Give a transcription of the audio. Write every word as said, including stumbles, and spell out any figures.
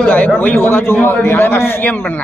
विधायक वही होगा जो हरियाणा का सी एम बनना।